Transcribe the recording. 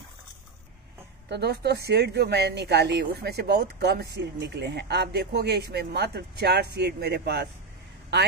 तो दोस्तों सीड जो मैं निकाली उसमें से बहुत कम सीड निकले हैं। आप देखोगे इसमें मात्र 4 सीड मेरे पास आए।